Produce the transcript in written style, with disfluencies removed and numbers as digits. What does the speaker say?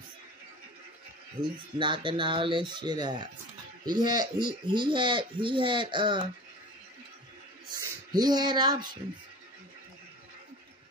He's knocking all that shit out. He had options.